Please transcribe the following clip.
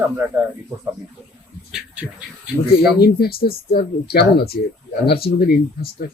আমরা একটা report submit করবো। বলছি, ইনফ্রাস্ট্রাকচার কেমন আছে নার্সিংহোমের ইনফ্রাস্ট্রাকচার?